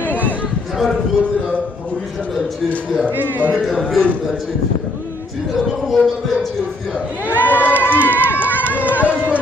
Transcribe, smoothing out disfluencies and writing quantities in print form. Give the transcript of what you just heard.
Nabatuvotela pakulwisha tulaichefya, pame campaign tulaichefya. Chinga pakubomba tulaichefya.